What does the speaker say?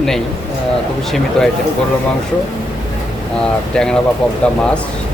নেই, খুবই সীমিত আইটেম। গরুর মাংস, আর ট্যাংরা বা পবদা মাছ।